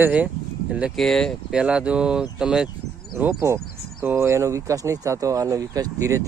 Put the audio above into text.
છે. એટલે કે પહેલાં જો તમે રોપો તો એનો વિકાસ નહીં થતો, આનો વિકાસ ધીરે.